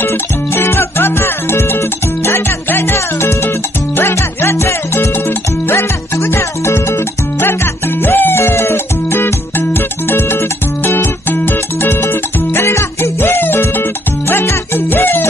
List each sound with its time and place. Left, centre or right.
0.6 s music: left